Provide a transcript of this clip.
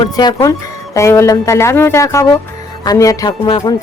করছে এখন। তাই বললাম তাহলে আমিও চা খাবো। আমি আর ঠাকুমা এখন।